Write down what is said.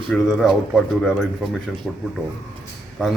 ಹಿಡಿದರೆ ಅವ್ರ ಪಾರ್ಟಿಯವ್ರು ಯಾರೋ ಇನ್ಫಾರ್ಮೇಷನ್ ಕೊಟ್ಬಿಟ್ಟು.